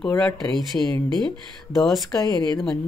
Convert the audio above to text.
కూడా ట్రై చేయండి. దోసకాయ అనేది మంచి.